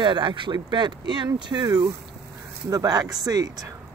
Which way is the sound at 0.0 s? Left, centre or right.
Right.